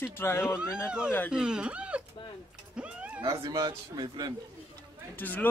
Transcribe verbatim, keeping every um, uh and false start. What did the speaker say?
Si trial inaitwaga aje? As much, my friend. It is.